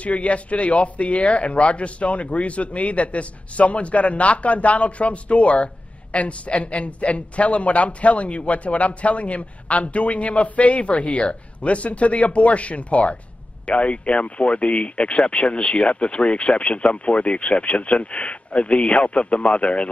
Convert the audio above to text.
Here yesterday off the air, and Roger Stone agrees with me that someone's got to knock on Donald Trump's door and tell him what I'm telling you, what I'm telling him. I'm doing him a favor here. Listen to the abortion part. I am for the exceptions. You have the three exceptions. I'm for the exceptions and the health of the mother. And